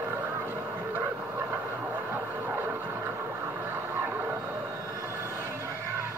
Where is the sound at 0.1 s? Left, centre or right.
Right.